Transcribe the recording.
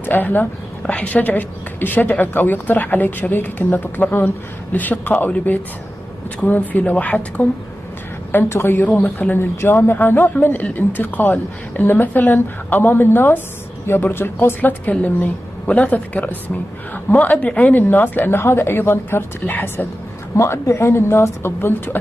أهله. راح يشجعك أو يقترح عليك شريكك أن تطلعون لشقة أو لبيت وتكونون فيه لوحدكم، أن تغيرون مثلا الجامعة، نوع من الانتقال، أن مثلا أمام الناس يا برج القوس لا تكلمني ولا تذكر اسمي، ما أبي عين الناس، لأن هذا أيضا كرت الحسد، ما أبي عين الناس تظل.